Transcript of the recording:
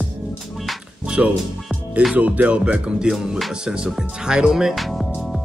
So is Odell Beckham dealing with a sense of entitlement?